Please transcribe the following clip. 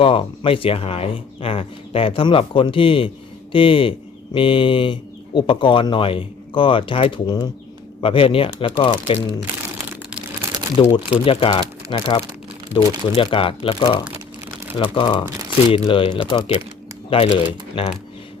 ก็ไม่เสียหาย แต่สำหรับคนที่มีอุปกรณ์หน่อยก็ใช้ถุงประเภทนี้แล้วก็เป็น ดูดสุญญากาศนะครับ ดูดสุญญากาศแล้วก็ ซีลเลยแล้วก็เก็บได้เลยนะ